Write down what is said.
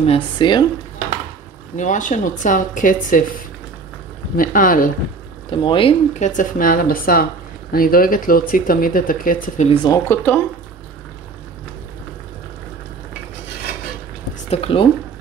מהסיר. אני רואה שנוצר קצף מעל, אתם רואים? קצף מעל הבשר. אני דואגת להוציא תמיד את הקצף ולזרוק אותו. תסתכלו.